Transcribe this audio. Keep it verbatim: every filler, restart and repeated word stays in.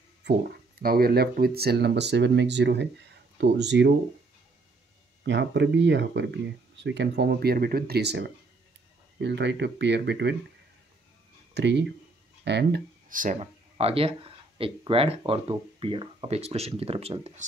Four. Now we are left with cell number seven में एक zero है, तो ज़ीरो यहाँ पर भी यहाँ पर भी है। So we can form a pair between three seven. We'll write a pair between three and seven. आ गया एक क्वाड और दो पेयर। अब एक्सप्रेशन की तरफ चलते हैं।